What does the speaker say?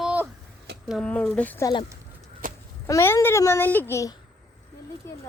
നമ്മളുടെ സ്ഥലം. അമ്മ എന്തിനമ്മ നെല്ലിക്ക്?